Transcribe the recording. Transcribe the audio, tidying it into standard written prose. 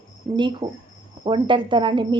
నీకు ఒంటరితనాన్ని.